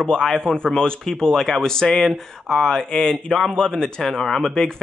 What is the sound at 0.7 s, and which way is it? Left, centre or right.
Speech, left.